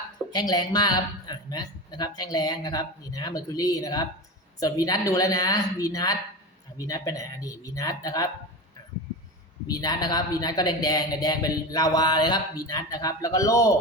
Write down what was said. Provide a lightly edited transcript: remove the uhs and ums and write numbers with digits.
แห้งแล้งมากครับเห็นไหมนะครับ แห้งแล้งนะครับ นี่นะ Mercury นะครับ ส่วนวีนัสดูแล้วนะวีนัสวีนัสไปไหนอันนี้วีนัสนะครับ วีนัสนะครับวีนัสก็แดงๆเนี่ยแดงเป็นลาวาเลยครับวีนัสนะครับ แล้วก็โลก